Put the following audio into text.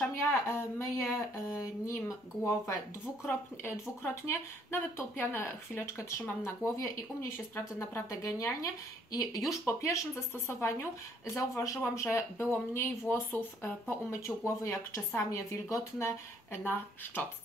Ja myję nim głowę dwukrotnie, nawet tą pianę chwileczkę trzymam na głowie i u mnie się sprawdza naprawdę genialnie. I już po pierwszym zastosowaniu zauważyłam, że było mniej włosów po umyciu głowy, jak czesami wilgotne na szczotce.